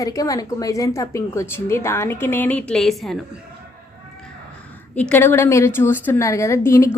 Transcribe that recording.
మనకు magenta pink వచ్చింది, దానికి నేను ఇట్లా వేసాను. ఇక్కడ కూడా మీరు చూస్తున్నారు కదా, దీనికి.